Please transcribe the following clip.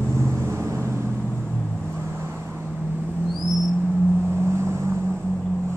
(no speech)